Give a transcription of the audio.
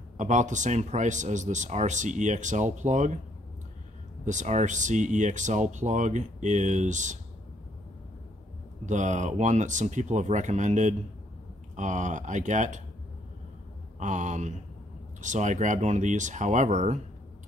About the same price as this RCEXL plug. This RCEXL plug is the one that some people have recommended I get. So I grabbed one of these. However,